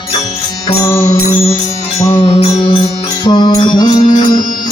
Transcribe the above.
मा मा प ध.